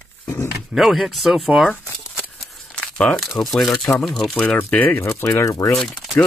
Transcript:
No hits so far, but hopefully they're coming. Hopefully they're big, and hopefully they're really good.